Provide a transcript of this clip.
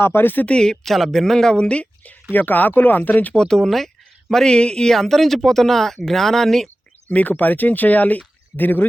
పరిస్థితి చాలా భిన్నంగా ఉంది. ఈ యొక్క ఆకులు అంతరించిపోతూ ఉన్నాయి. మరి ఈ అంతరించిపోతున్న జ్ఞానాన్ని మీకు పరిచయం చేయాలి. దీని గురించి.